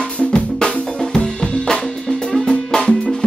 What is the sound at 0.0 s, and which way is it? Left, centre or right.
Drum, left.